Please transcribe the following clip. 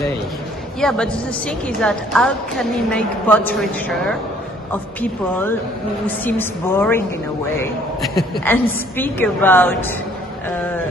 Yeah, but the thing is that how can he make portraiture of people who seems boring in a way and speak about